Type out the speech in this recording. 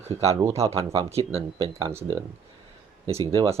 คือการรู้เท่าทันความคิดนั้นเป็นการเสดิน ในสิ่งที่เรียกว่า